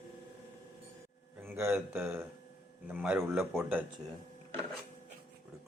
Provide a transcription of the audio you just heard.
வெங்காயத்தை இந்த மாதிரி உள்ளே போட்டாச்சு. இப்படி.